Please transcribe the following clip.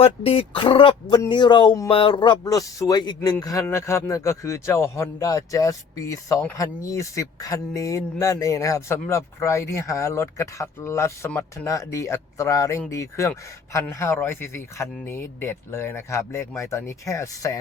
วัสดีครับ วันนี้เรามารับรถสวยอีกหนึ่งคันนะครับ นั่นก็คือเจ้า Honda Jazz ปี 2020 คันนี้นั่นเองนะครับสำหรับใครที่หารถกระทัดรัดสมรรถนะดีอัตราเร่งดีเครื่อง 1,500 ซีซีคันนี้เด็ดเลยนะครับ เลขไมล์ตอนนี้แค่แส